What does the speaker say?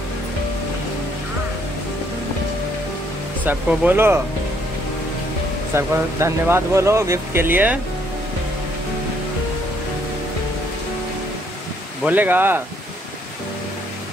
सबको बोलो, सबको धन्यवाद बोलो गिफ्ट के लिए। बोलेगा?